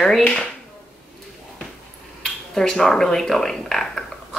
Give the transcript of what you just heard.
There's not really going back.